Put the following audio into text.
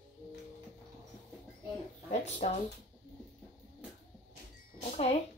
Redstone. Okay.